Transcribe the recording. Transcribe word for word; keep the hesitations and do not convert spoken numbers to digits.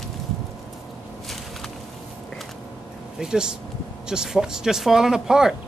They just, just, it's just falling apart.